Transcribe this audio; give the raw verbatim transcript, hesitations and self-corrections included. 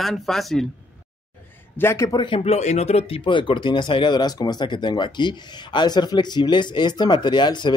Tan fácil. Ya que, por ejemplo, en otro tipo de cortinas aireadoras como esta que tengo aquí, al ser flexibles, este material se ve